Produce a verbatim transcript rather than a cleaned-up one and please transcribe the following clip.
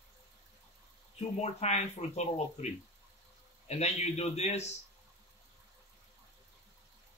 Two more times for a total of three. And then you do this.